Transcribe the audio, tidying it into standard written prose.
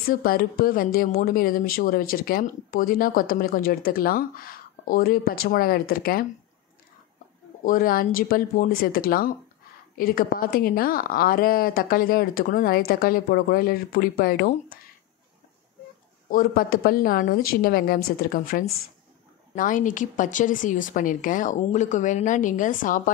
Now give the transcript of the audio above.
பருப்பு, வெந்தயம் மூணுமே 20 நிமிஷம் ஊற வச்சுருக்கேன். புதினா, கொத்தமல்லி கொஞ்சம் எடுத்துக்கலாம். ஒரு பச்சை மிளகாய் எடுத்திருக்கேன். ஒரு 5 பல் பூண்டு சேர்த்துக்கலாம். இதுக்கு பார்த்தீங்கன்னா அரை தக்காளி தான் எடுத்துக்கணும். நிறைய தக்காளி போடக்கூடாது, இல்லாட்டி புளிப்பாயிடும். ஒரு 10 பல் நான் வந்து சின்ன வெங்காயம் சேர்த்துருக்கேன் ஃப்ரெண்ட்ஸ். நான் இன்றைக்கி பச்சரிசி யூஸ் பண்ணியிருக்கேன். உங்களுக்கு வேணும்னா நீங்கள் சாப்பாடு.